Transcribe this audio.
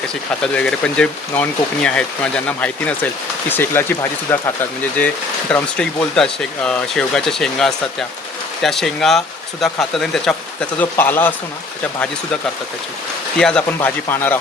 कशी खातात वगैरे. पण जे नॉन कोकणी आहेत किंवा ज्यांना माहिती नसेल की सेकलाची भाजीसुद्धा खातात, म्हणजे जे ड्रमस्टिक बोलतात, शेवगाच्या शेंगा असतात त्या त्या शेंगासुद्धा खातात आणि त्याचा जो पाला असतो ना, त्याच्या भाजीसुद्धा करतात त्याची. ती आज आपण भाजी पाहणार आहोत.